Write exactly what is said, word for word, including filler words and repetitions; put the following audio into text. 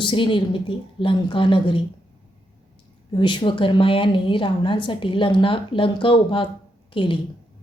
दुसरी निर्मिती लंका नगरी. विश्वकर्मा यांनी रावणासाठी लंका लंका उभा केली.